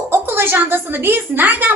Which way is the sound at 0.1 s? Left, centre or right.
Right.